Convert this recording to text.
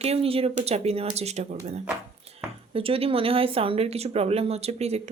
কেউ নিজের ওপর চাপিয়ে নেওয়ার চেষ্টা করবে না। তো যদি মনে হয় সাউন্ডের কিছু প্রবলেম হচ্ছে, প্লিজ একটু।